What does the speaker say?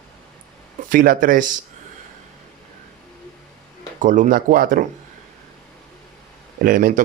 Fila 3, columna 4, el elemento.